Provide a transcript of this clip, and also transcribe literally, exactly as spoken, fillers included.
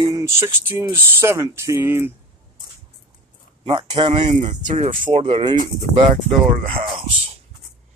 sixteen, seventeen, not counting the three or four that are in the back door of the house.